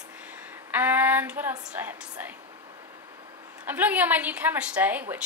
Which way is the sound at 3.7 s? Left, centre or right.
Centre.